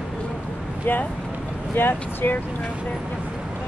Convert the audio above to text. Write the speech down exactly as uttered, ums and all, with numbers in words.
Yeah, yeah, Sheridan over there.